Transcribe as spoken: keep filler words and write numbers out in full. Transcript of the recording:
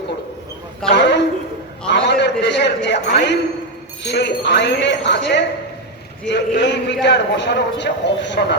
করব। কারণ আমাদের দেশের যে আইন, সেই আইনে আছে যে এই মিটার বসানো হচ্ছে অপশনাল।